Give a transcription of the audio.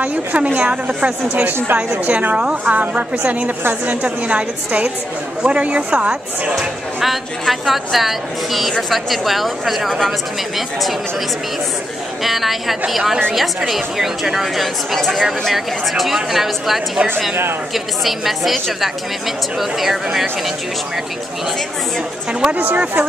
Are you coming out of the presentation by the General, representing the President of the United States? What are your thoughts? I thought that he reflected well President Obama's commitment to Middle East peace. And I had the honor yesterday of hearing General Jones speak to the Arab American Institute, and I was glad to hear him give the same message of that commitment to both the Arab American and Jewish American communities. And what is your affiliation?